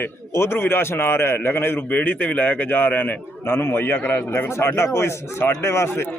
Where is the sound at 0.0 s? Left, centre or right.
Left.